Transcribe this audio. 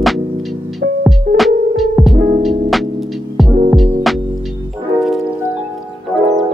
(no speech)